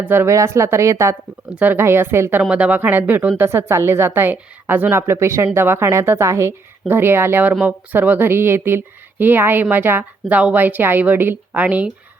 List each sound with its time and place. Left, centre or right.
0.0 s speech: right
0.3 s a woman's voice: right
1.5 s speech: right
1.8 s a woman's voice: right
2.4 s speech: centre
3.3 s a woman's voice: right
6.8 s speech: right
8.3 s speech: right
10.0 s speech: right